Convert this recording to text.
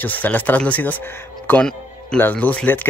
O sea, las translúcidas con las luz LED que